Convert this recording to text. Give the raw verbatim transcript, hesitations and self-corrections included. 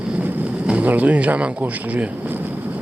Bunları duyunca hemen koşturuyor.